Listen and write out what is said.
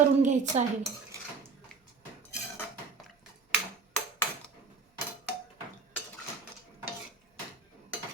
करून घ्यायचं आहे.